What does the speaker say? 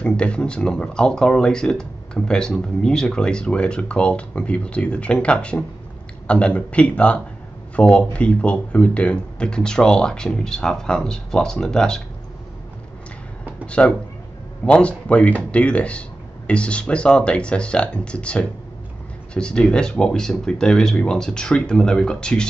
Difference in number of alcohol related compared to the number of music related words recalled when people do the drink action, and then repeat that for people who are doing the control action, who just have hands flat on the desk. So one way we can do this is to split our data set into two. So to do this, what we simply do is we want to treat them as though we've got two